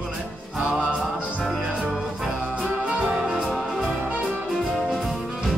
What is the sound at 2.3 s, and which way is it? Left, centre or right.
Brass instrument, right.